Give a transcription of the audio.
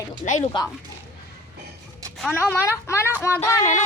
လိုက်လို့ကောင်းအော်နော်မနော်မနော်ဟိုတော့နေနော်။